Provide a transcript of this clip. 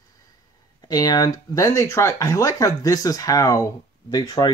And then they try, I like how this is how they try